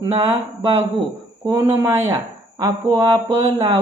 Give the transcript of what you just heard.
ना बागू कोण माया आपोआप.